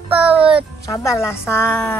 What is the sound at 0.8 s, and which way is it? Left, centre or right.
A woman's voice, centre.